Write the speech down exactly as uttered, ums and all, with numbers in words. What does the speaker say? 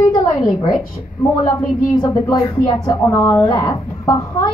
The Lonely Bridge, more lovely views of the Globe Theatre on our left. Behind